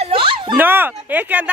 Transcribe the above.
No, es que anda.